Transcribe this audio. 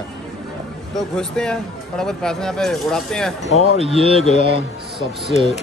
तो घुसते हैं, थोड़ा बहुत पैसा यहाँ पे उड़ाते हैं। और ये गया सबसे।